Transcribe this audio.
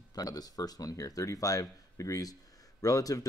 Talking about this first one here, 35 degrees relative to